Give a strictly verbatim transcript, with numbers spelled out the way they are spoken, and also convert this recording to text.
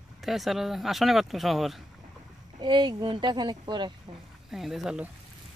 তাই চলো, আসনে কত শহর? এই ঘন্টা খানেক পর আসবো। হ্যাঁ, চলো।